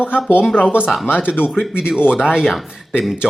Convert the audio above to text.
ครับผมเราก็สามารถจะดูคลิปวิดีโอได้อย่างเต็มจอ